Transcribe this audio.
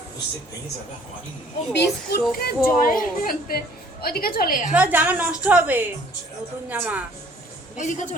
उससे कहीं ज्यादा हमारी ও বিস্কুট খেয়ে জলের মধ্যে ওইদিকে চলে যা। সব জামা নষ্ট হবে, নতুন জামা। ওইদিকে চলে।